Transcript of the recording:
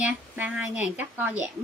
Nha, 32.000 cắt co giãn.